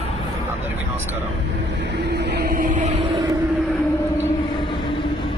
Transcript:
అందరికీ నమస్కారం.